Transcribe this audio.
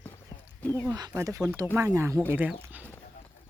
โอ้ว่าแต่ฝนตกมาหญ้าหกอีกแล้ว